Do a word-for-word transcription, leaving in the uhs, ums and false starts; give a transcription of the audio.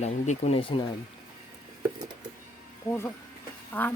Lang, hindi ko na sinabi. Puro. Ah,